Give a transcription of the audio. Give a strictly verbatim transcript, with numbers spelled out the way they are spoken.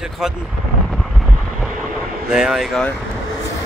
Karten. Naja, egal.